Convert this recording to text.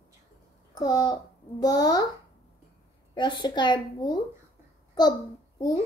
ক ব রস্বকার বু, কব্বু।